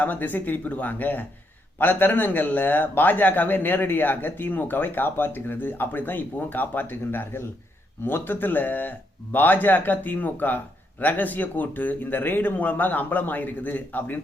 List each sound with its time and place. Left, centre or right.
0.0 s a man's voice: left